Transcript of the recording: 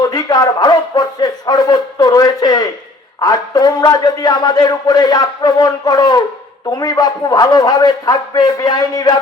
অধিকার ভারতবর্ষের সর্বত্র রয়েছে। আর তোমরা যদি আমাদের উপরে আক্রমণ করো, তুমি বাপু ভালোভাবে থাকবে, বেআইনি।